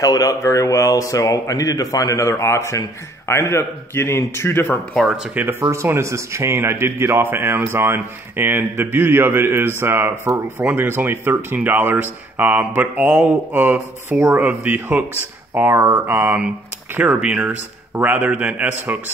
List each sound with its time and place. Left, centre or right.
0.0 s a man's voice: left
5.0 s speech: centre
5.3 s speech: right
5.6 s speech: right; by 17.6 s centre
17.9 s speech: right